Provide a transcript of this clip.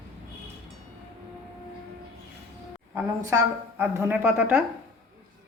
পালং শাক আর ধনে পাতাটা।